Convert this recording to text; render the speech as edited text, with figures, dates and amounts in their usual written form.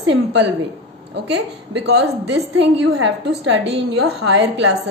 Simple way. Okay, because this thing you have to study in your higher classes.